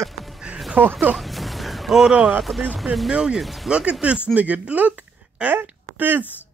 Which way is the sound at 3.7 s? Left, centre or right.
Right.